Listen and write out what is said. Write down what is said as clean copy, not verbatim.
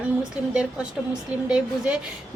মুসলিমদের কষ্ট মুসলিমদের বুঝে।